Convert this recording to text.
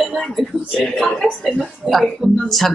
ないのよ。乾かしてなくて、こんなの。ちゃん。